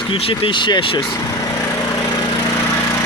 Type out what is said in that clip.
Включити ще щось.